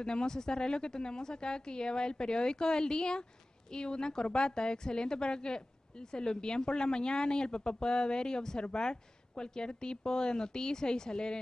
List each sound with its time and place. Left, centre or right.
0.0 s a woman's voice: centre